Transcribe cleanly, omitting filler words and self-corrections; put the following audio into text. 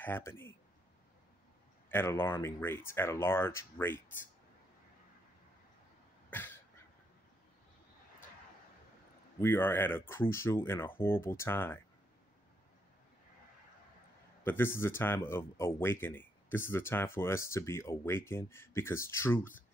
Happening at alarming rates, at a large rate. We are at a crucial and a horrible time. But this is a time of awakening. This is a time for us to be awakened because truth